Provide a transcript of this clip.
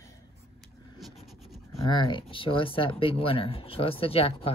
All right, show us that big winner. Show us the jackpot.